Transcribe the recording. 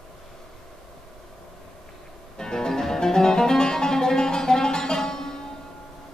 (no speech)